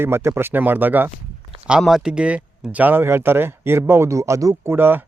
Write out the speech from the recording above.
ಮತ್ತೆ ಪ್ರಶ್ನೆ ಮಾಡಿದಾಗ ಆ ಮಾತಿಗೆ ಜಾಹ್ನವಿ ಹೇಳ್ತಾರೆ, ಇರಬಹುದು, ಅದು ಕೂಡ.